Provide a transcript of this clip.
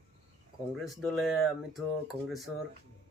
কংগ্ৰেছ দলে, আমিতো কংগ্ৰেছৰ।